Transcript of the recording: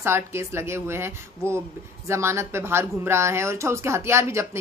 60 case लगे हुए हैं, वो जमानत पे बाहर घूम रहा है और अच्छा उसके हथियार भी जब्त नहीं।